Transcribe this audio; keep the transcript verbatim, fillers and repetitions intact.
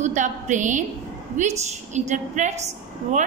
the brain, which interprets what.